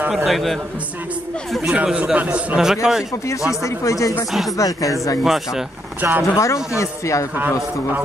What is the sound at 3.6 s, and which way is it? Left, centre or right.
Speech, left.